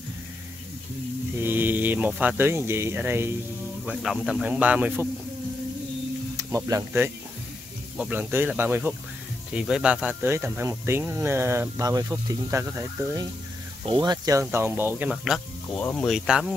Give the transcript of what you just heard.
Thì một pha tưới như vậy ở đây hoạt động tầm khoảng 30 phút một lần tưới, một lần tưới là 30 phút. Thì với 3 pha tưới tầm khoảng 1 tiếng 30 phút thì chúng ta có thể tưới phủ hết trơn toàn bộ cái mặt đất của 18.